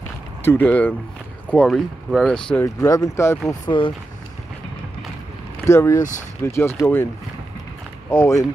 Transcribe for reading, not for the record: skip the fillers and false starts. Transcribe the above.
to the quarry, whereas the grabbing type of terriers, they just go in, all in.